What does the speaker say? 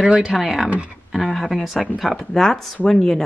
Literally 10 a.m. and I'm having a second cup. That's when you know.